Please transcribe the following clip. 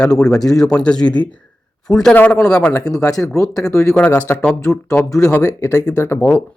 চালু করি বা 0050 যদি দিই, ফুলটা নেওয়াটা কোনো ব্যাপার না, কিন্তু গাছের গ্রোথটাকে তৈরি করা, গাছটা টপ জুড়ে হবে, এটাই কিন্তু একটা বড়।